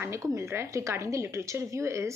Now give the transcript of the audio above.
जानने को मिल रहा है regarding the literature review is.